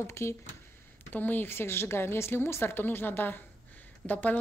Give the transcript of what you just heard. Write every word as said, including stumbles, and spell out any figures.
То мы их всех сжигаем. Если мусор, то нужно до, до.